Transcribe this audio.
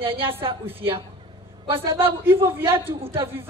Nyanyasa wifi yako, kwa sababu hivyo viatu utavivaa.